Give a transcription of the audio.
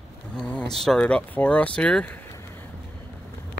I'll start it up for us here.